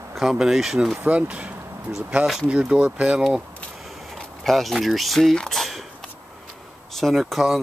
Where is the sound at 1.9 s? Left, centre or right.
Centre.